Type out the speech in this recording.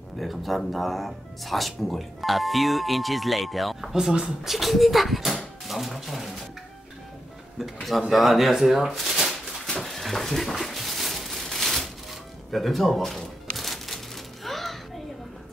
네, 감사합니다. 40분 걸립니다. A few inches later. 왔어, 왔어. 치킨이다. 18,000원입니다. 네, 감사합니다. 안녕하세요. 야, 냄새 한번 맡아봐. 빨리 먹어.